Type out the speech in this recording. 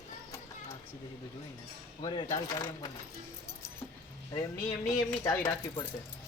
આંખ સીધે સીધું જોઈને. ઉભા રહે, ચાવી ચાવી એમ કર. અરે, એમની ચાવી રાખવી પડશે.